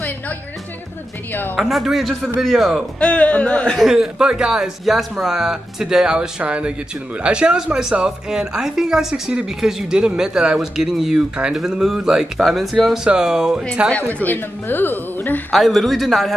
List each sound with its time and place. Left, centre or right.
1.6 s a man's voice: centre
3.0 s speech: centre
3.8 s speech: centre
13.9 s a woman's voice: left
15.5 s a man's voice: centre